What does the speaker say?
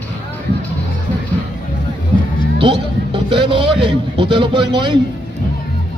Ustedes lo oyen, ustedes lo pueden oír.